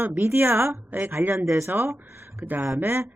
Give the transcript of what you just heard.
미디어에 관련돼서 그 다음에.